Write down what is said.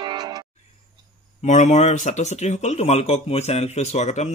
মৰমৰ ছাত্ৰ ছাত্ৰীসকল, তোমালোকক মোৰ চেনেলটোলৈ স্বাগতম।